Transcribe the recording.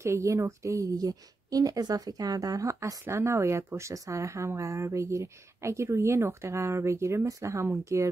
که یه نکته دیگه، این اضافه کردن ها اصلا نباید پشت سر هم قرار بگیره. اگه روی یه نقطه قرار بگیره، مثل همون.